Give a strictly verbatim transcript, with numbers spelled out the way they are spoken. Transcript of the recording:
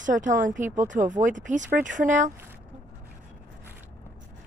Start telling people to avoid the Peace Bridge for now.